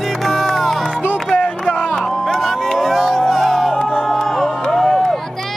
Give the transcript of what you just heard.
Stupenda! Meravigliosa!